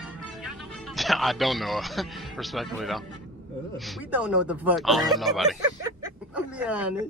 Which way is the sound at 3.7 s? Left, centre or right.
Centre.